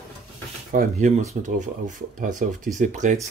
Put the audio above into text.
Vor allem hier muss man drauf aufpassen, auf diese Brezel.